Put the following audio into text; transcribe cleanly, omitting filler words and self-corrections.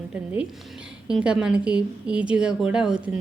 ఉంటుంది. ఇంకా మనకి ఈజీగా కూడా అవుతుంది.